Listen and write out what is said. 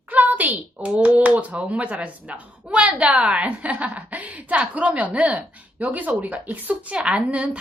Cloudy. 오, 정말 잘하셨습니다. Well done. 자, 그러면은 여기서 우리가 익숙지 않는